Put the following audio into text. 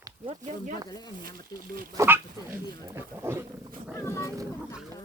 ยศยศยศ จะเล่นเนี่ยมาตื้อบือมาตื้อเสียง